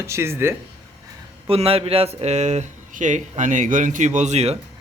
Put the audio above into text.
Çizdi. Bunlar biraz şey hani görüntüyü bozuyor.